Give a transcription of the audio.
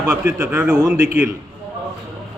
बाबतीत तक्रारी होऊन देखील.